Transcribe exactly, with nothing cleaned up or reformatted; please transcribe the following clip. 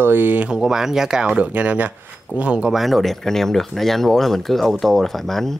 Không có bán giá cao được nha anh em nha, cũng không có bán đồ đẹp cho anh em được. Đã dán bố là mình cứ auto là phải bán.